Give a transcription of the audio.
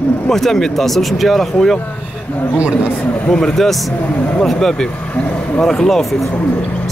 مهتم يتصل. واش مجي خويا؟ بومرداس. بومرداس، مرحبا بك، بارك الله فيك.